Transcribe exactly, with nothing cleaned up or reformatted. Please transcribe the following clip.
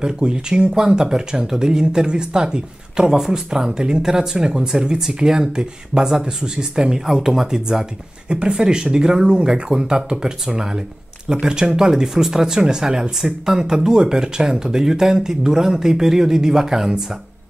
Per cui il cinquanta per cento degli intervistati trova frustrante l'interazione con servizi clienti basati su sistemi automatizzati e preferisce di gran lunga il contatto personale. La percentuale di frustrazione sale al settantadue per cento degli utenti durante i periodi di vacanza.